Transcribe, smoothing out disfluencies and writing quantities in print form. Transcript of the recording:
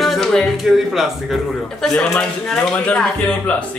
Serve un bicchiere di plastica, Giulio. Devo mangiare un bicchiere di plastica.